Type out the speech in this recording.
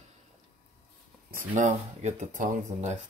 So now I get the tongs and I